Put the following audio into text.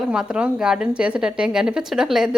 మాత్రం గార్డెన్ చేసేటట్టు ఏం కనిపించడం లేదు.